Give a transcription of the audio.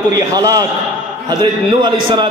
کوٚر یہِ ہلاک۔ حضرت نوح علیہ الصلوۃ۔